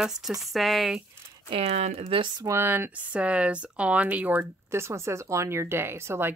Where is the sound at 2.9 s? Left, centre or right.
Centre.